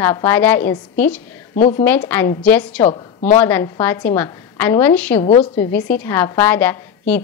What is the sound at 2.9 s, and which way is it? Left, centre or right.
Speech, left.